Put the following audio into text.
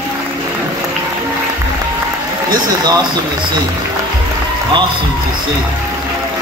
This is awesome to see. Awesome to see.